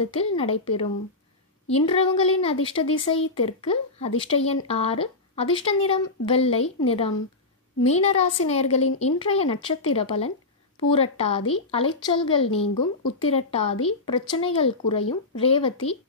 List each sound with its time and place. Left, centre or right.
0.0 s a woman's voice: centre